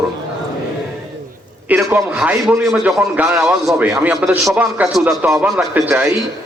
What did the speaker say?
এরকম হাই ভলিউমে যখন গানের আওয়াজ হবে, আমি আপনাদের সবার কাছে উদাত্ত আহ্বান রাখতে চাই।